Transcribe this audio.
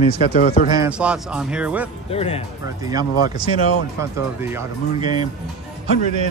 Schetto, Third Hand Slots. I'm here with Third Hand. We're at the Yaamava Casino in front of the Autumn Moon game.